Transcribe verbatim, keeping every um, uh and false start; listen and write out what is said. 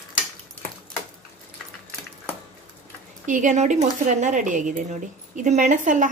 ಈಗ ನೋಡಿ ಮೊಸರನ್ನ ರೆಡಿಯಾಗಿದೆ ನೋಡಿ. ಇದು ಮೆಣಸೆಲ್ಲ.